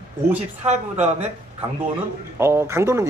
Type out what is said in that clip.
54g의 강도는? 강도는.